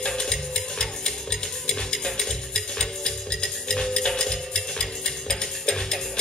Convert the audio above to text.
(no speech)